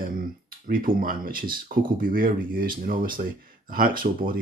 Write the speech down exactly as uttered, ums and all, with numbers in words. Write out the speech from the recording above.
Um, Repo Man, which is Koko B. Ware reused, and then obviously the Hacksaw body.